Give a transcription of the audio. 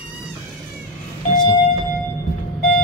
اسمع.